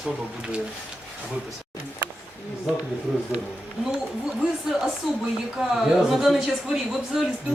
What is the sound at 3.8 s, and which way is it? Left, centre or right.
Speech, centre.